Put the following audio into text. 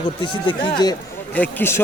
করতেছি দেখি যে কৃষক।